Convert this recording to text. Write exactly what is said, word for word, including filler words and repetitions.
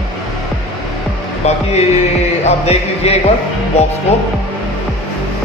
बाकी आप देख लीजिए एक बार बॉक्स को।